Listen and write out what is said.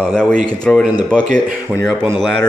That way you can throw it in the bucket when you're up on the ladder.